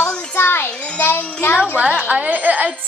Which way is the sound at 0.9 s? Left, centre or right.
Left.